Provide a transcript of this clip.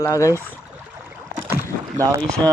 Wala guys. Daw isa.